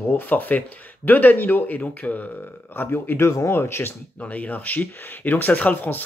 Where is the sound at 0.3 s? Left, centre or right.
Left.